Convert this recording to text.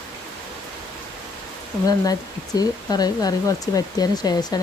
നമ്മൾ നന്നായി തിളച്ച് കറി കുറച്ച് വറ്റിയതിന് ശേഷമാണ്.